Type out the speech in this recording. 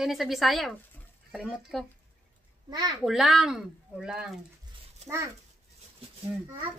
Ini sa Bisaya. Kalimot ko. Ma. Ulang. Ulang. Ma.